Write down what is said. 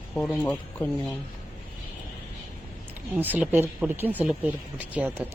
போடும்போது கொஞ்சம் சில பேருக்கு பிடிக்கும், சில பேருக்கு பிடிக்காது.